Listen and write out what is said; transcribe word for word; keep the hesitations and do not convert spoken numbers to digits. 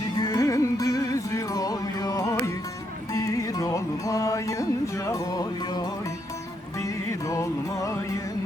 Gündüzü oy oy, bir olmayınca oy oy, bir olmayınca.